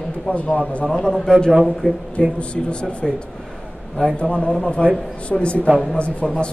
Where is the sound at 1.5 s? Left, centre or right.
Centre.